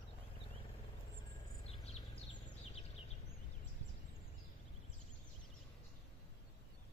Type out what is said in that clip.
(no speech)